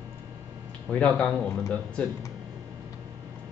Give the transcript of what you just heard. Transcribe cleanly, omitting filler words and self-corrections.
回到刚刚我们的这里。